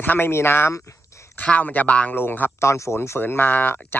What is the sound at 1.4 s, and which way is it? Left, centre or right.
Speech, centre.